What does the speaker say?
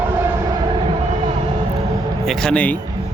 এখানেই।